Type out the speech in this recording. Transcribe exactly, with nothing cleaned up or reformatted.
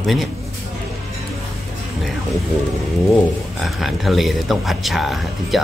ไหมเนี่ย เนี่ยโอ้โห อาหารทะเลเนี่ยต้องผัดฉาฮะถึงจะ